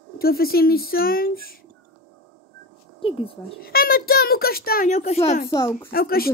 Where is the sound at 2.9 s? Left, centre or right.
Left.